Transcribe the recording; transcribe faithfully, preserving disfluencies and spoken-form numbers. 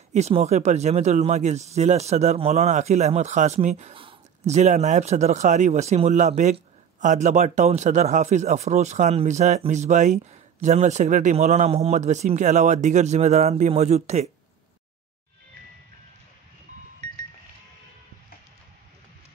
इस मौके पर जमीयत उलमा के ज़िला सदर मौलाना अकील अहमद क़ासमी, ज़िला नायब सदर कारी वसीमुल्लाह बेग, आदिलाबाद टाउन सदर हाफिज़ अफरोज़ खान मिसबाई, जनरल सेक्रेटरी मौलाना मोहम्मद वसीम के अलावा दीगर ज़िम्मेदारान भी मौजूद थे।